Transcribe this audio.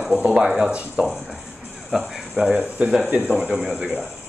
欧多拜要启动，对，现在电动的就没有这个了。